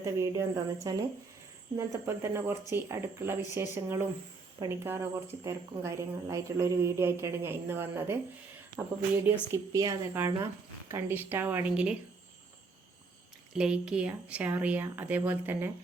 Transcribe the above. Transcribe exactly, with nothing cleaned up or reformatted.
Video എന്താണെന്ന് വെച്ചാൽ ഇന്നലത്തെ പോലെ തന്നെ കുറച്ച് അടുക്കള വിശേഷങ്ങളും പണിക്കാരെ കുറച്ച് തിരക്കും കാര്യങ്ങളിലായിട്ടുള്ളൊരു വീഡിയോ ആയിട്ടാണ് ഞാൻ ഇന്ന് വന്നത്. അപ്പോൾ വീഡിയോ സ്കിപ്പ് ചെയ്യാതെ കാണുക. കണ്ടിഷ്ടാവുകയാണെങ്കിൽ ലൈക്ക് ചെയ്യുക, ഷെയർ ചെയ്യുക. അതേപോലെ തന്നെ.